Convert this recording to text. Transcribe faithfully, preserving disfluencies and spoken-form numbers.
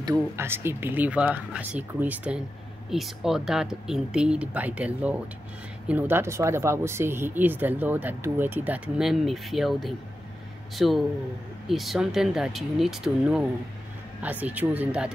Do as a believer, as a Christian, is ordered indeed by the Lord. You know, that is why the Bible says he is the Lord that doeth it, that men may fear him. So it's something that you need to know as a chosen, that.